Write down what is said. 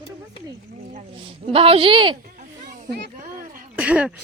भाऊजी.